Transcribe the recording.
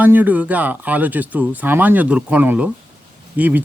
సామాన్యుడిగా ఆలోచిస్తూ సామాన్య దృక్కోణంలో ఈ